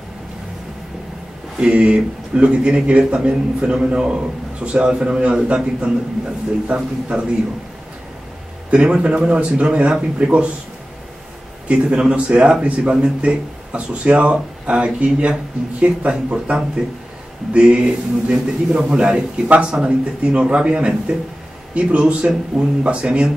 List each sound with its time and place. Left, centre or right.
1.6 s speech: right
8.6 s speech: centre
11.6 s speech: right
21.9 s speech: centre
22.5 s speech: centre
22.8 s speech: right